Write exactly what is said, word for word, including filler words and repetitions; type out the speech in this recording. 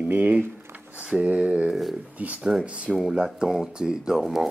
Ces distinctions latentes et dormantes.